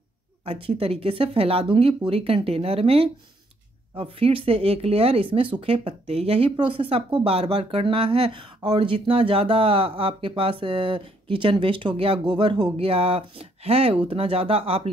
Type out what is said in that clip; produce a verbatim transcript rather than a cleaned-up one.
अच्छी तरीके से फैला दूंगी पूरी कंटेनर में। और फिर से एक लेयर इसमें सूखे पत्ते। यही प्रोसेस आपको बार बार करना है। और जितना ज़्यादा आपके पास किचन वेस्ट हो गया, गोबर हो गया है, उतना ज़्यादा आप।